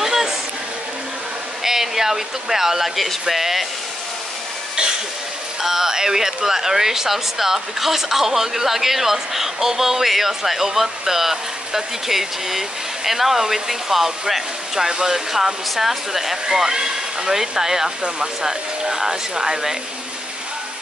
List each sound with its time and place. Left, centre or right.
0.0 s a sound: centre
1.6 s speech: centre
5.6 s speech: centre